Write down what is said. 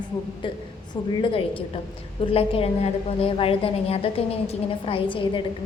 Food full കഴിക്കും കേട്ടോ. ഉരുളക്കിഴങ്ങ്, അതുപോലെ വഴുതനങ്ങ, അതൊക്കെ ഇങ്ങനെ എനിക്കിങ്ങനെ ഫ്രൈ ചെയ്തെടുക്കണം.